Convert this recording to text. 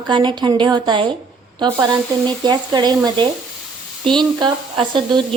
मखाणे थंडे होत आहे तोपर्यंत मी त्याच कढईमध्ये 3 कप असं दूध.